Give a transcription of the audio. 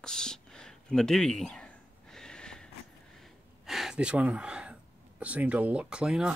From the Divvie. This one seemed a lot cleaner.